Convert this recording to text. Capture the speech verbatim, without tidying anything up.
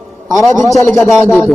ఆరాధించాలి కదా అని చెప్పి.